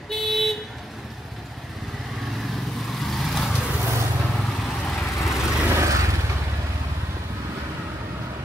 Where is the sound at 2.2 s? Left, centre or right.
Centre.